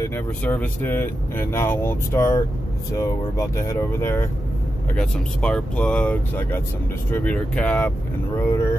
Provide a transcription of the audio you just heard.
They never serviced it, and now it won't start. So we're about to head over there. I got some spark plugs, I got some distributor cap and rotor.